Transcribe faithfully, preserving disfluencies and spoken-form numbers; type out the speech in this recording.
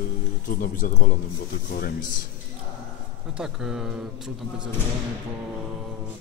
Trudno być zadowolonym, bo tylko remis. No tak, e, trudno być zadowolony, bo.